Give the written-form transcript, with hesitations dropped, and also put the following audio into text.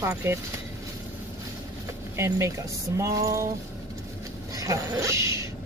Pocket and make a small pouch.